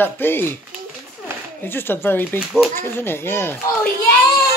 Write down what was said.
That be? It's just a very big book, isn't it? Yeah. Oh, yeah!